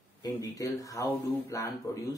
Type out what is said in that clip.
In detail, how do plant produce.